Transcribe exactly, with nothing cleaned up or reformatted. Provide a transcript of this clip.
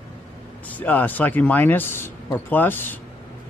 Uh, selecting minus or plus.